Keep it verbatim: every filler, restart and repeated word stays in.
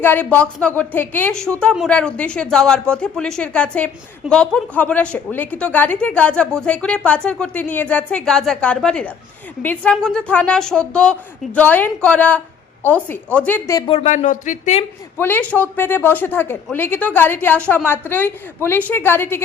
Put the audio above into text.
গাড়ি বক্সনগর থেকে সুতামুড়ার উদ্দেশ্যে যাওয়ার পথে পুলিশের কাছে গোপন খবর আসে, উল্লেখিত গাড়িতে গাঁজা বোঝাই করে পাচার করতে নিয়ে যাচ্ছে গাঁজা কারবারিরা। বিশ্রামগঞ্জ থানা সদ্য জয়েন করা ওসি অজিত দেববর্মার নেতৃত্বে পুলিশ ওত পেতে বসে থাকেন। উল্লেখিত গাড়িটি আসা মাত্রই পুলিশের গাড়িটিকে।